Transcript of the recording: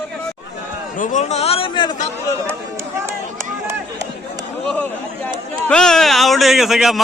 Out হয়ে গেছে গা।